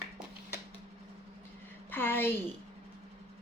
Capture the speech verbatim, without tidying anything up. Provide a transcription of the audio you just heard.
ไพ่